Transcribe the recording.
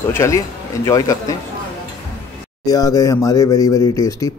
तो चलिए एंजॉय करते हैं। ये आ गए हमारे very very tasty.